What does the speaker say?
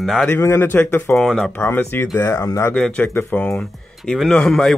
Not even gonna check the phone. I promise you that. I'm not gonna check the phone. Even though I might